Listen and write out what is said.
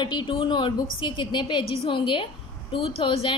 32 notebooks के कितने pages होंगे? 2000।